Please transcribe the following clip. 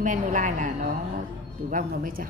Manulife là nó tử vong nó mới trả.